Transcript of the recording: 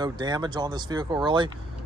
No damage on this vehicle really.